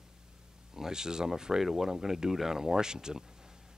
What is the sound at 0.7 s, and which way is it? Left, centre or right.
Speech, centre.